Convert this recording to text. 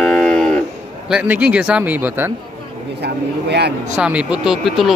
Lek niki nggih sami mboten? Nggih sami luwean. Sami putu 17.